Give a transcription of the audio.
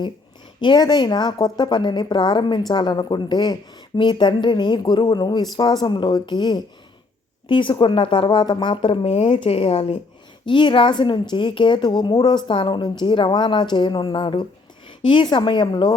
ఏదైనా కొత్త పనిని ప్రారంభించాలనుకుంటే మీ తండ్రిని, గురువును విశ్వాసంలోకి తీసుకున్న తర్వాత మాత్రమే చేయాలి. ఈ రాశి నుంచి కేతువు మూడో స్థానం నుంచి రవాణా చేయనున్నాడు. ఈ సమయంలో.